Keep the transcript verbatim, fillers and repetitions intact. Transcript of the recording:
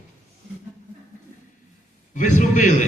Ви зробили.